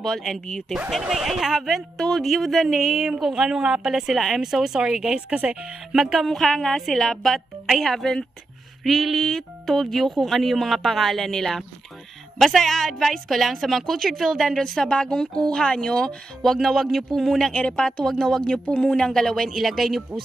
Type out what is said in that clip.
And beautiful. Anyway, I haven't told you the name kung ano nga pala sila. I'm so sorry guys kasi magkamukha nga sila, but I haven't really told you kung ano yung mga pangalan nila. Basta i-advise ko lang sa mga cultured philodendrons sa bagong kuha nyo, wag na wag nyo po munang i-repot, wag na wag nyo po munang galawin, ilagay nyo po.